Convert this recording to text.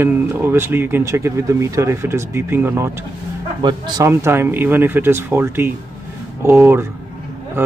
And obviously you can check it with the meter if it is beeping or not, but sometime even if it is faulty or